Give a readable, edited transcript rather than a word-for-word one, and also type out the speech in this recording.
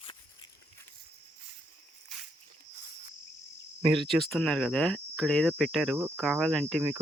మీరు చూస్తున్నారు కదా, ఇక్కడ ఏదో పెట్టారు. కావాలంటే మీకు.